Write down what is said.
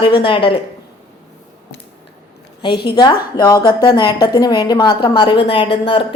അറിവ് നേടൽ. ഐഹിക ലോകത്തെ നേട്ടത്തിന് വേണ്ടി മാത്രം അറിവ് നേടുന്നവർക്ക്.